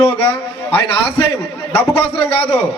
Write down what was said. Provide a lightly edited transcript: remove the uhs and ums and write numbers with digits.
హీరోగా ఆయన ఆశయం డబ్బు కోసం కాదు.